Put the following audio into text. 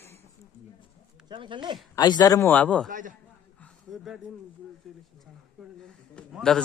आयुष दा र म हो अब। दादा।